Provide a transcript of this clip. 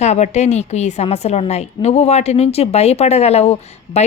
కాబట్టే నీకు ఈ సమస్యలు ఉన్నాయి. నువ్వు వాటి నుంచి భయపడగలవు.